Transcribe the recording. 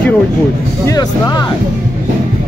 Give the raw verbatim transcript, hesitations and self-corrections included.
Будет? Не знаю.